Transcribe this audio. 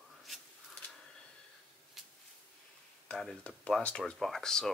That is the Blastoise box. So